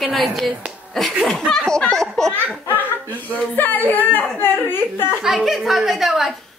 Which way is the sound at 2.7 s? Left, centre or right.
Left.